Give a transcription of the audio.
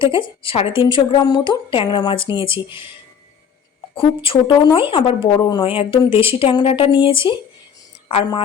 থেকে 350 গ্রাম মতো ট্যাংরা মাছ নিয়েছি। খুব ছোটও নয় আবার বড়ও নয়, একদম দেশি ট্যাংরাটা নিয়েছি। আর।